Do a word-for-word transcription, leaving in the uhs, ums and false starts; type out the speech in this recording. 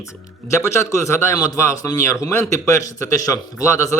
Для початку згадаємо два основні аргументи. Перше, це те, що влада.